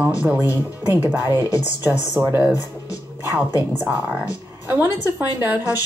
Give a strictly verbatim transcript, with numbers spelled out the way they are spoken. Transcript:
Don't really think about it. It's just sort of how things are. I wanted to find out how